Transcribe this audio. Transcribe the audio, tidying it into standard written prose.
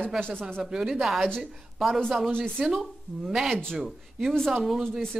Presta atenção nessa prioridade, para os alunos de ensino médio e os alunos do ensino